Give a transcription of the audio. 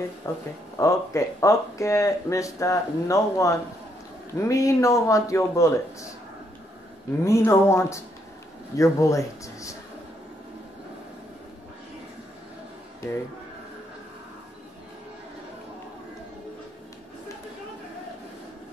Okay, mister, no one. Me no want your bullets. Me no want your bullets. Okay.